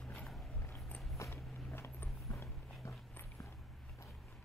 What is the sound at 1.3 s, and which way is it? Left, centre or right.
Walk, left.